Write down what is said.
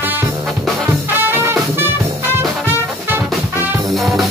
(no speech)